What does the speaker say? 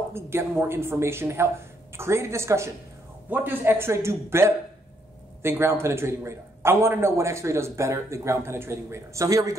Me get more information, help create a discussion. What does X-ray do better than ground penetrating radar? I want to know what X-ray does better than ground penetrating radar. So here we go.